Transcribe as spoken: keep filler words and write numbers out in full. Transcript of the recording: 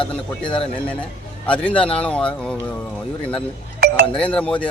ಅದನ್ನು ಕೊಟ್ಟಿದ್ದಾರೆ ನಿನ್ನೆನೆ. ಅದರಿಂದ ನಾನು ಇವರಿಗೆ ನನ್ ನರೇಂದ್ರ ಮೋದಿ.